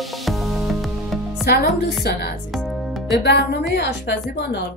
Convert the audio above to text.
سلام دوستان عزیز، به برنامه آشپزی با.